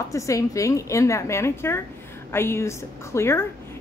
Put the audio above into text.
The same thing in that manicure. I used clear.